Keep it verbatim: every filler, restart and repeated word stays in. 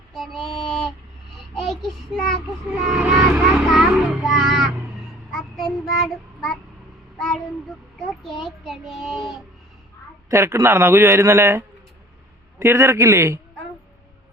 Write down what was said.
ഏ കൃഷ്ണ കൃഷ്ണ രാധ കാമുക പത്തൻ പാടും പാടും ദുഃഖ കേക്കണേ. തിരക്കുണ്ടായിരുന്നോ ഗുരുവായൂർ ഇന്നലെ? തീരെ തിരക്കില്ലേ?